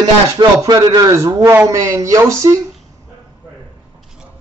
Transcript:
Nashville Predators, Roman Josi.